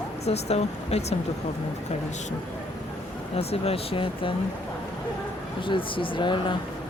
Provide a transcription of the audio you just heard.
Został ojcem duchownym w Kaliszu. Nazywa się ten Żyd z Izraela.